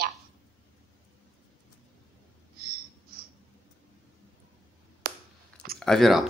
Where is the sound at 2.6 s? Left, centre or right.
Right.